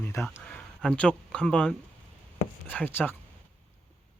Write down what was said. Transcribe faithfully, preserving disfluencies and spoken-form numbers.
안쪽 한번 살짝.